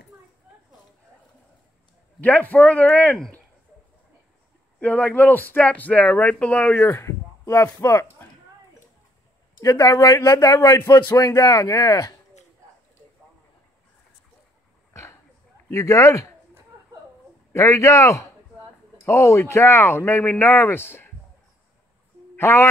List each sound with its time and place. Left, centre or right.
2.1 s speech: left
4.7 s speech: left
6.8 s speech: left
9.6 s speech: left
15.7 s speech: left
17.6 s speech: left
22.4 s speech: left